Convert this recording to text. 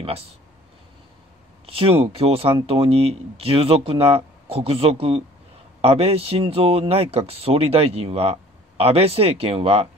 ます。中国共産党に従属な国賊安倍晋三内閣総理大臣は、安倍政権は。